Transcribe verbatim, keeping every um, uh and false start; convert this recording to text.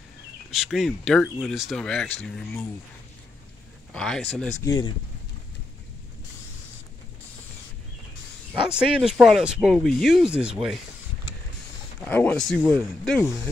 Scream dirt with this stuff actually removed. All right, so let's get him. Not saying this product's supposed to be used this way. I want to see what it do.